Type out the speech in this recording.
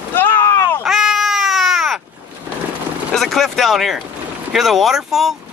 Oh! There's a cliff down here. Hear the waterfall?